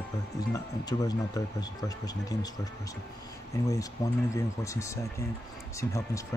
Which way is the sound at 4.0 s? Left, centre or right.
Centre.